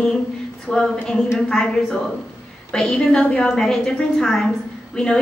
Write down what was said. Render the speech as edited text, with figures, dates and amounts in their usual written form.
12, and even 5 years old. But even though we all met at different times, we know